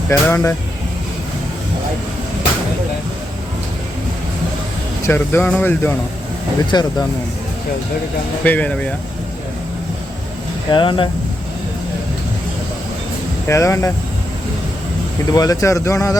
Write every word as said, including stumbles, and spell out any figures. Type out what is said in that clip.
ഏതാ വേണ്ടേ? ചെറുത് വേണോ വലുത് വേണോ? ഇത് ചെറുതാന്ന് തോന്നുന്നു. ഭയ്യ ഭയ്യ, ഏതാ വേണ്ടേ? ഏതാ വേണ്ടേ? ഇതുപോലെ ചെറുത് വേണോ അതോ?